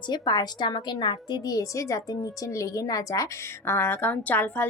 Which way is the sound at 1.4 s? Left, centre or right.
Left.